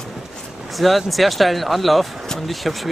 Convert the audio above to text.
Sie hat einen sehr steilen Anlauf und ich habe